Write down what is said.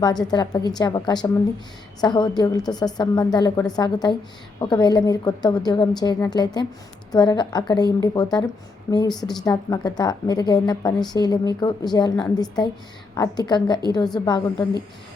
బాధ్యతలు అప్పగించే అవకాశం ఉంది. సహోద్యోగులతో సత్సంబంధాలు కొనసాగుతాయి. ఒకవేళ మీరు కొత్త ఉద్యోగం చేరినట్లయితే త్వరగా అక్కడ ఇమిడిపోతారు. మీ సృజనాత్మకత, మెరుగైన పనిశైలి మీకు విజయాలను అందిస్తాయి. ఆర్థికంగా ఈరోజు బాగుంటుంది.